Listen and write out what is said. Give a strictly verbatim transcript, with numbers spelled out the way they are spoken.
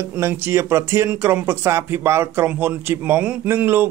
និងជាប្រធានក្រុមប្រឹក្សាភិបាលក្រុមហ៊ុនជីបម៉ុង និងលោក